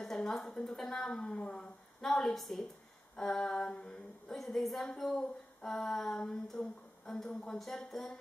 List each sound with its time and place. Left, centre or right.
0.0 s a woman's voice: centre
1.3 s speech: left
1.6 s a woman's voice: centre